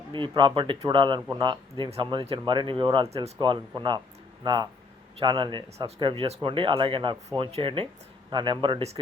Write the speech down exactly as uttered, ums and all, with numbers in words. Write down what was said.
ఈ ప్రాపర్టీ చూడాలనుకున్నా, దీనికి సంబంధించిన మరిన్ని వివరాలు తెలుసుకోవాలనుకున్నా నా ఛానల్ని సబ్స్క్రైబ్ చేసుకోండి. అలాగే నాకు ఫోన్ చేయండి. నా నెంబర్ డిస్క్రిప్షన్.